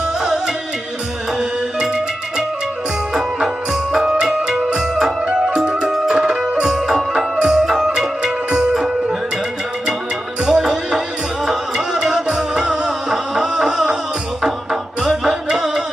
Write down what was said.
રે. કોઈ.